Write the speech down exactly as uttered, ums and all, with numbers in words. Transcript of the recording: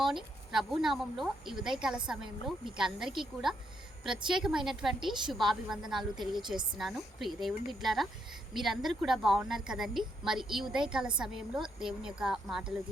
Morning. ప్రభు నామంలో ఈ ఉదయకాల సమయంలో మీకు అందరికీ కూడా ప్రత్యేకమైనటువంటి శుభాభివందనాలు తెలియజేస్తున్నాను. ప్రియ దేవుని బిడ్డలారా, మీరందరూ కూడా బాగున్నారు కదండి. మరి ఈ ఉదయకాల సమయంలో దేవుని యొక్క మాటలు.